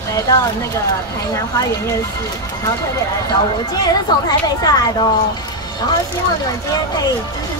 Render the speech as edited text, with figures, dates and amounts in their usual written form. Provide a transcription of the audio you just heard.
来到那个台南花园夜市，然后特别来找我。我今天也是从台北下来的哦，然后希望你们今天可以就是。